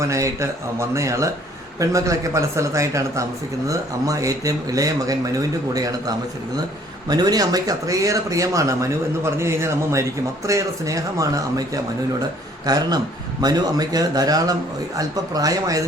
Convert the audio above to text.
ായിട്ട് വന്നയാൾ. പെൺമക്കളൊക്കെ പല സ്ഥലത്തായിട്ടാണ് താമസിക്കുന്നത്. അമ്മ ഏറ്റവും ഇളയ മകൻ മനുവിന്റെ കൂടെയാണ് താമസിച്ചിരിക്കുന്നത്. മനുവിനെ അമ്മയ്ക്ക് അത്രയേറെ പ്രിയമാണ്. മനു എന്ന് പറഞ്ഞു കഴിഞ്ഞാൽ അമ്മ മരിക്കും. അത്രയേറെ സ്നേഹമാണ് അമ്മയ്ക്ക് മനുവിനോട്. കാരണം മനു അമ്മയ്ക്ക് ധാരാളം അല്പപ്രായമായതിനു.